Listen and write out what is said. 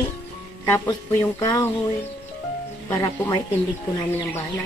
Tapos po yung kahoy para po may tindig po namin ang bahay.